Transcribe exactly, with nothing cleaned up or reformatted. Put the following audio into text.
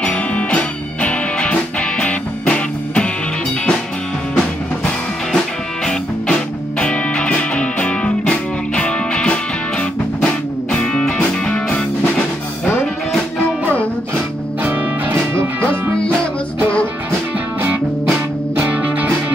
I heard it in your words, the first we ever spoke.